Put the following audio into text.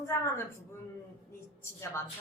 성장하는 부분이 진짜 많다.